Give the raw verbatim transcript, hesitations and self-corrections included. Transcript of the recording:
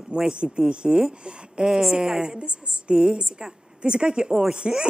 Μου έχει τύχει. Φυσικά, ε, τι; Φυσικά. Φυσικά και όχι.